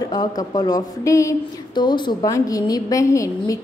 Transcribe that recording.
A couple of day. તો શુભાંગીની બહેન.